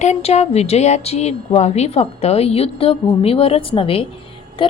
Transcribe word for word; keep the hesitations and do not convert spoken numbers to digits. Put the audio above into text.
मराठ्यांच्या विजयाची ग्वाही फक्त युद्धभूमीवरच नव्हे, तर.